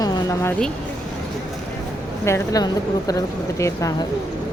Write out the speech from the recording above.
இந்த மாதிரி இந்த இடத்துல வந்து கொடுக்குறது கொடுத்துட்டே இருக்காங்க.